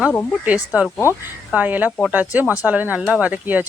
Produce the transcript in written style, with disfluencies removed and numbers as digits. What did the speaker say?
ரொம்ப டேஸ்ட்டாக இருக்கும். காயெல்லாம் போட்டாச்சு, மசாலாவையும் நல்லா வதக்கியாச்சு.